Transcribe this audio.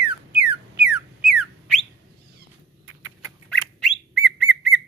(no speech)